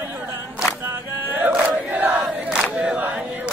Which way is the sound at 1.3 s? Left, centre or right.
Right.